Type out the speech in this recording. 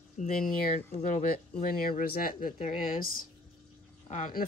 linear, a little bit linear rosette that there is. And the